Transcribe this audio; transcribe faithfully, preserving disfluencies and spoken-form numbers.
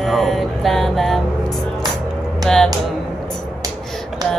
Ba-bum, ba-bum.